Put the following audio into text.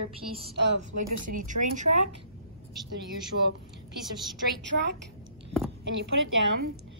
Piece of Lego City train track, just the usual piece of straight track, and you put it down.